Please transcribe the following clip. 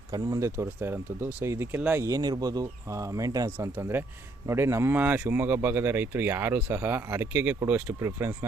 ಕಣ್ಮುಂದೆ ತೋರಿಸ್ತಾ ಇರೋಂಥದ್ದು. ಸೊ ಇದಕ್ಕೆಲ್ಲ ಏನಿರ್ಬೋದು ಮೇಂಟೆನೆನ್ಸ್ ಅಂತಂದರೆ, ನೋಡಿ, ನಮ್ಮ ಶಿವಮೊಗ್ಗ ಭಾಗದ ರೈತರು ಯಾರೂ ಸಹ ಅಡಿಕೆಗೆ ಕೊಡುವಷ್ಟು ಪ್ರಿಫರೆನ್ಸ್ನ.